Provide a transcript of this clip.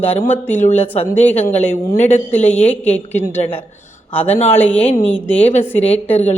தருமத்திலுள்ள சந்தேகங்களை உன்னிடத்திலேயே கேட்கின்றனர். அதனாலேயே நீ தேவ சிரேட்டர்களுக்கு.